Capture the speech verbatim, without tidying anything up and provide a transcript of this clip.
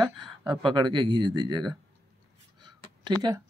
और पकड़ के खींच दीजिएगा, ठीक है।